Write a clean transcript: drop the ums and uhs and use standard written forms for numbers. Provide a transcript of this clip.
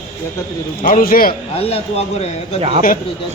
31 રૂપિયા. સારું છે. હાલ ને તું આગળ 31, 32.